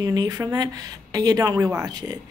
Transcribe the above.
You need from it, and you don't rewatch it.